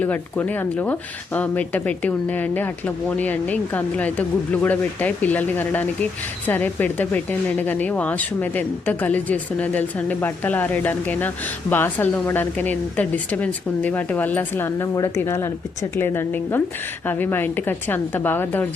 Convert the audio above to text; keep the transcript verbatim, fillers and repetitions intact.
కట్టుకొని అందులో మెట్ట పెట్టి ఉన్నాయండి. అట్లా పోనీయండి. ఇంకా అందులో అయితే గుడ్లు కూడా పెట్టాయి పిల్లల్ని కనడానికి. సరే పెడితే పెట్టానులేండి, కానీ వాష్రూమ్ అయితే ఎంత గలీజ్ చేస్తున్నాయో తెలుసా అండి. బట్టలు ఆరేయడానికైనా బాసలు తోమడానికైనా ఎంత డిస్టర్బెన్స్ ఉంది. వాటి వల్ల అసలు అన్నం కూడా తినాలనిపించట్లేదండి. ఇంకా అవి మా ఇంటికి వచ్చి అంత బాగా.